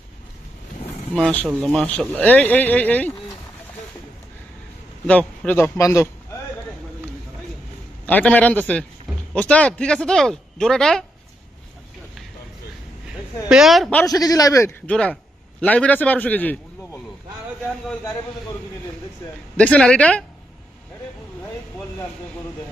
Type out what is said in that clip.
মাশাল্লাহ মাশাল্লাহ। এই এই এই এই দাও রে, দাও, বান্ধব। আরেকটা ম্যাট আনতেছে ওস্তাদ, ঠিক আছে তো জোড়াটা? পেয়ার 1200 কেজি লাইভের জোড়া, লাইভের আছে 1200 কেজি। দেখছেন? আর এটা?